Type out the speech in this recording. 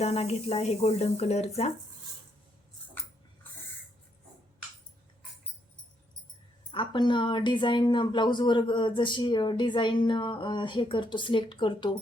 दाणा घेतला आहे गोल्डन कलरचा. आपण डिझाईन ब्लाऊजवर जशी डिझाईन हे करतो, सिलेक्ट करतो.